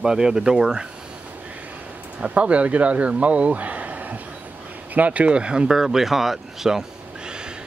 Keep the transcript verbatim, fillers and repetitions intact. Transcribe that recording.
By the other door. I probably ought to get out here and mow. It's not too unbearably hot, so.